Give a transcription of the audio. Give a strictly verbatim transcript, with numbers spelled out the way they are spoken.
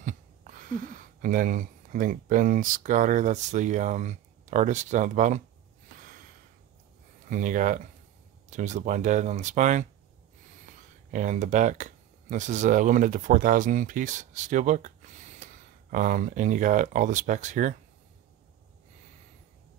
And then I think Ben Scotter, that's the um, artist down at the bottom. And then you got Tombs of the Blind Dead on the spine. And the back. This is a limited to four thousand piece steelbook. Um, and you got all the specs here.